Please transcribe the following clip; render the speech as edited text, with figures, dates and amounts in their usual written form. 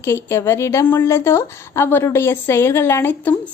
எவரிடம் உள்ளதோ அவருடைய செயல்கள் அனைத்தும்.